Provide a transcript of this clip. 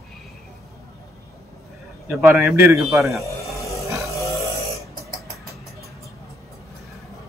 பாருங்க எப்படி இருக்கு பாருங்க.